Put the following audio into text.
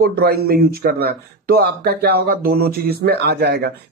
Drawing में use करना है, तो आपका क्या होगा, दोनों चीज इसमें आ जाएगा।